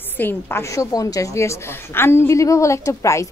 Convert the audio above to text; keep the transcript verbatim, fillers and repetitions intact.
Same পাঁচশো পঞ্চাশ। Viewers, unbelievable একটা প্রাইস।